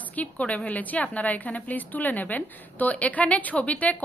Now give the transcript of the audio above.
Skip করে ফেলেছি, আপনারা এখানে প্লিজ তুলে নেবেন। তো এখানে ছবিতে।